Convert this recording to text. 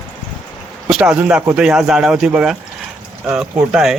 गोष्ट अजून दाखवतो. ह्या झाडावरती बघा कोटा आहे.